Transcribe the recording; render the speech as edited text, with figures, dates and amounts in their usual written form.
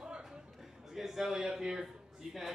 Let's get Zelly up here so you can.